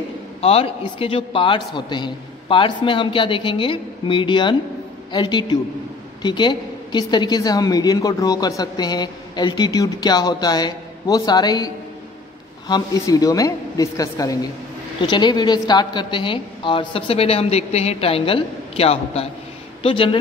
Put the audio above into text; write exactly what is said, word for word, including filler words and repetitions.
और इसके जो पार्ट्स होते हैं, पार्ट्स में हम क्या देखेंगे, मीडियन, एल्टीट्यूड, ठीक है, किस तरीके से हम मीडियन को ड्रॉ कर सकते हैं, एल्टीट्यूड क्या होता है, वो सारे ही हम इस वीडियो में डिस्कस करेंगे। तो चलिए वीडियो स्टार्ट करते हैं और सबसे पहले हम देखते हैं ट्रायंगल क्या होता है। तो जनरली।